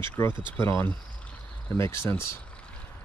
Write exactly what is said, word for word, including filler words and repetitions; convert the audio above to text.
Growth it's put on, it makes sense.